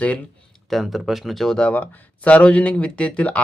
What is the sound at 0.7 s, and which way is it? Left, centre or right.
Speech, centre.